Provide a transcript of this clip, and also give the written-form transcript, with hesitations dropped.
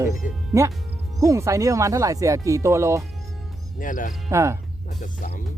เนี่ยกุ้งไซส์นี้ประมาณเท่าไหร่เสียกี่ตัวโล เนี่ยเหรอ อ่า น่าจะสาม